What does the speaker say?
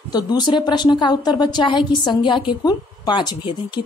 तो दूसरे प्रश्न का उत्तर बच्चा है कि संज्ञा के कुल 5 भेद हैं।